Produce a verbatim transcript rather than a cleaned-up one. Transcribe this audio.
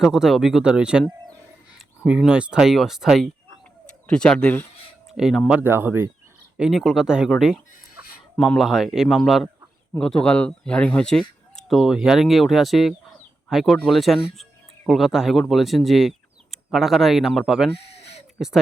শিক্ষকতায় অভিজ্ঞতা রয়েছেন, বিভিন্ন স্থায়ী অস্থায়ী টিচারদের এই নাম্বার দেওয়া হবে। এই নিয়ে কলকাতা হাইকোর্টে মামলা হয়। এই মামলার গতকাল হিয়ারিং হয়েছে। তো হিয়ারিংয়ে উঠে আসে, হাইকোর্ট বলেছেন, কলকাতা হাইকোর্ট বলেছেন যে কারা কারা এই নাম্বার পাবেন। স্থায়ী।